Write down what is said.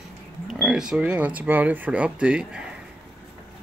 Alright, so yeah, that's about it for the update.